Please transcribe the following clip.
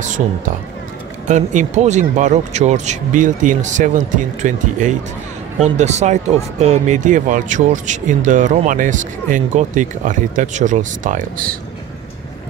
Assunta, an imposing Baroque church built in 1728 on the site of a medieval church in the Romanesque and Gothic architectural styles.